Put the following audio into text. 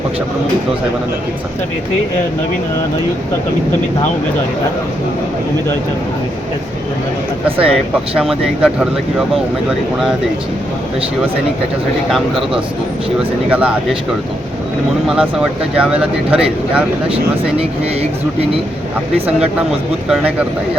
पक्षप्रमुख उद्धव साहेबांना नक्कीच सांगतो. तर येथे नवीन नियुक्त कमीत कमी 10 उमेदवार येतात उमेदवारीच्या त्याच संदर्भात. कसं आहे, पक्षामध्ये एकदा ठरलं की बाबा उमेदवारी कोणाला द्यायची, तर शिवसैनिक त्याच्यासाठी काम करत असतो, शिवसैनिकाला आदेश करतो. आणि म्हणून मला असं वाटतं, ज्या वेळेला ते ठरेल त्यावेळेला शिवसैनिक हे एकजुटीने आपली संघटना मजबूत करण्याकरता या.